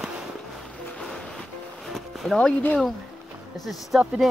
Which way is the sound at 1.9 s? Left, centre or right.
Centre.